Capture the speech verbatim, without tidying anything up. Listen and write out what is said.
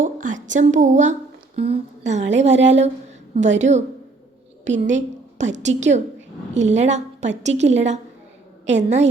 അച്ഛൻ പോവാ. നാളെ വരാലോ. വരുമോ? പിന്നെ പറ്റിക്കോ? ഇല്ലടാ, പറ്റിക്കില്ലടാ. എന്നാ.